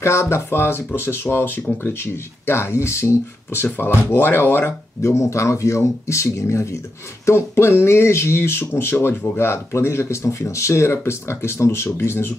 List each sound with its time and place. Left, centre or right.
0.0 s speech: left
5.2 s speech: left